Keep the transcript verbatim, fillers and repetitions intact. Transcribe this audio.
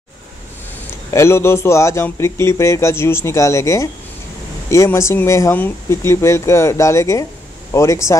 Hello दोस्तों, आज हम प्रिकली पेयर का जूस निकालेंगे। ये मशीन में हम प्रिकली पेयर का डालेंगे और एक साइड।